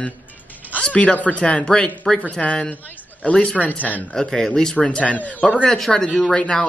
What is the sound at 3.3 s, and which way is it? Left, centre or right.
Speech, left.